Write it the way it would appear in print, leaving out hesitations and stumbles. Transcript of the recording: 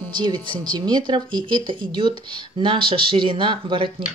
9 сантиметров, и это идет наша ширина воротника.